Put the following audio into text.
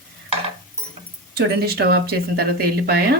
చూడండి, stove off చేసిన తర్వాత ఎల్లిపాయ.